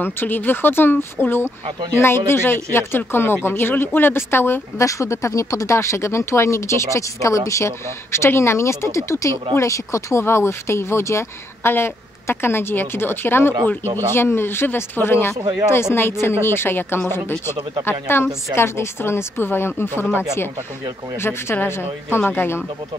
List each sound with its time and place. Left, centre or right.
0.0 s speech: left
4.7 s speech: left
10.2 s speech: left
21.2 s speech: left